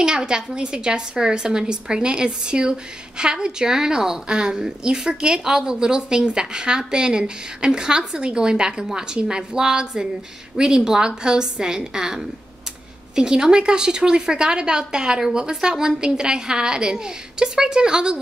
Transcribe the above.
I would definitely suggest for someone who's pregnant is to have a journal. You forget all the little things that happen, and I'm constantly going back and watching my vlogs and reading blog posts and thinking, oh my gosh, I totally forgot about that, or what was that one thing that I had, and just write down all the